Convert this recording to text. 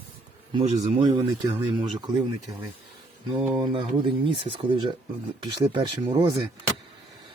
Може, зимою вони тягли, може, коли вони тягли. Но на грудень місяць, коли вже пішли перші морози,